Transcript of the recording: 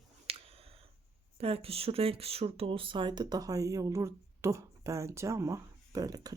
Belki şu renk şurada olsaydı daha iyi olurdu bence ama böyle.